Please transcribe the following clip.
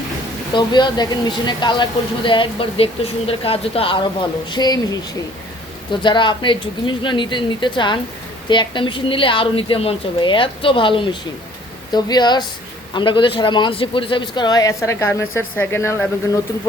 তবেও দেখেন মেশিনের কালার কোন সময় একবার দেখতে সুন্দর, কাজ তো আরও ভালো, সেই মেশিন সেই। তো যারা আপনি এই ঝুঁকি মেশিনগুলো নিতে নিতে চান, তো একটা মেশিন নিলে আরও নিতে মন চাবে, এত ভালো মেশিন। তো ভিউয়ার্স, আমরা কোথায় সারা বাংলাদেশে কুরিয়ার সার্ভিস করা হয়। এছাড়া গার্মেন্টসের সেকেন্ড হ্যান্ড এবং নতুন।